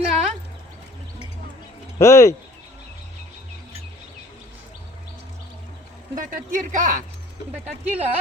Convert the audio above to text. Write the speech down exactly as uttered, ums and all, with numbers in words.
ஏய், இந்த கத்தி இருக்கா? இந்த கத்தியில.